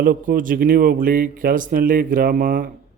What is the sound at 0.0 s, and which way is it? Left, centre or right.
Speech, right.